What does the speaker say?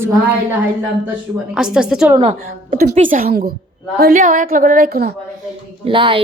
লা ইলাহা ইল্লা আনতা সুবহানাকা। আস্তে আস্তে চলো না, তুমি পিছা হঙ্গ হইলে একলা করে রাখো না। লাই।